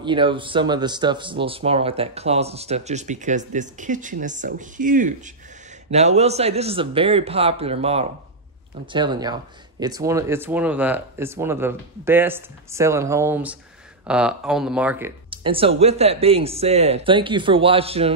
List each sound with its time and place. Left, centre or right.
0.0 s speech: centre